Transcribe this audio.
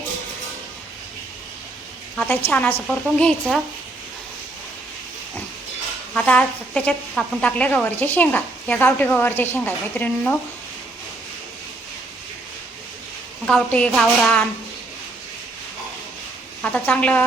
आता छान असं परतून घ्यायचं. आता त्याच्यात आपण टाकल्या गवारीच्या शेंगा. या गावठी गवारीच्या शेंगा आहे मैत्रिणींनो, गावठी गावरान. आता चांगलं.